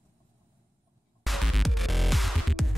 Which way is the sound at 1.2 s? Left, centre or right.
Centre.